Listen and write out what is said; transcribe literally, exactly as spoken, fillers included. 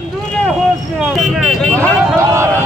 हिंदू में होश में।